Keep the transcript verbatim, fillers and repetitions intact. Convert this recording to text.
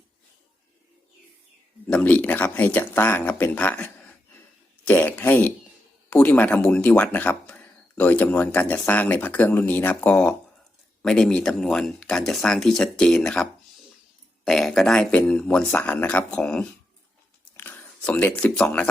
ดำรินะครับ ให้จัดสร้างครับเป็นพระ แจกให้ ผู้ที่มาทำบุญที่วัดนะครับ โดยจำนวนการจัดสร้างในพระเครื่องรุ่นนี้นะครับ ก็ ไม่ได้มีจำนวนการจัดสร้างที่ชัดเจนนะครับ แต่ก็ได้เป็นมวลสารนะครับของ สมเด็จ สิบสองนัก